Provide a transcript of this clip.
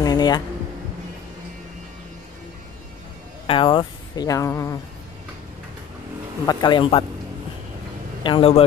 Ini ya, Elf yang 4x4 yang double.